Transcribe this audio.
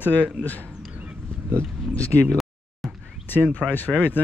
To it, just give you like 10 price for everything.